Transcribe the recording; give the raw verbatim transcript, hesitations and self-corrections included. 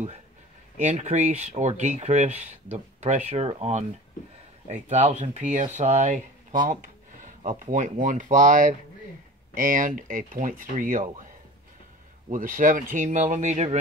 Increase or decrease the pressure on a thousand P S I pump, a point one five, and a point three oh. With a seventeen millimeter.